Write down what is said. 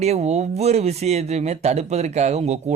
ஒவ்வொரு விஷயத்தையுமே தடுப்பதற்காக உங்கள் கூட.